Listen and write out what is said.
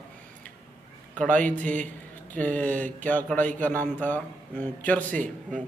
कढ़ाई थी, क्या कढ़ाई का नाम था, चरसी।